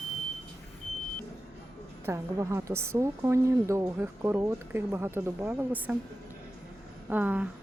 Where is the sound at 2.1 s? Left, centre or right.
Centre.